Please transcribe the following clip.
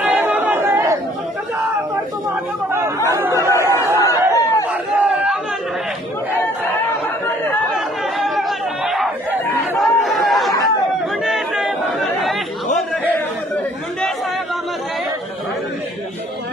मुंडे साहेब अमर रहे.